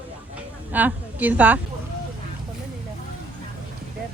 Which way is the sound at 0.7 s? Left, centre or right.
Centre.